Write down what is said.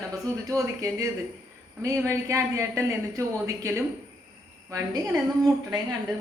അപ്പൊ സുധു ചോദിക്കുകയും ചെയ്ത്, അമ്മ ഈ വഴിക്ക് ആദ്യമായിട്ടല്ലേ എന്ന് ചോദിക്കലും വണ്ടി ഇങ്ങനെ ഒന്ന് മുട്ടണേം കണ്ട്.